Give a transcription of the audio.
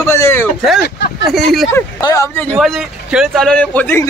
चल. अरे, आमच्या जीवाचे खेळ चालवले पोजिंग.